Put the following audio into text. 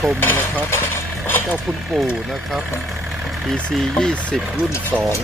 ชมนะครับ เจ้าคุณปู่นะครับ PC 20 รุ่น 2